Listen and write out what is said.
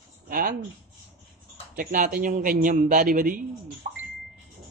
Yan. Check natin yung kanyang body body.